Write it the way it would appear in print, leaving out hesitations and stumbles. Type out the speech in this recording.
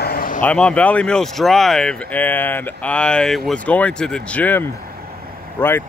I'm on Valley Mills Drive, and I was going to the gym right